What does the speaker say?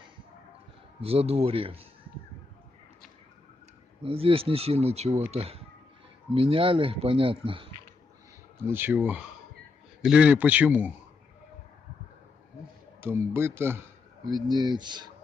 В задворье. Но здесь не сильно чего-то меняли, понятно для чего. Или вернее, почему. Там быта виднеется.